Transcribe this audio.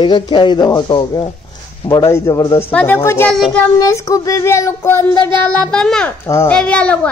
देखा क्या ही धमाका हो गया, बड़ा ही जबरदस्त। पर देखो जैसे कि हमने इसको बेबी आलू को अंदर डाला था ना, हाँ। बेबी आलू को।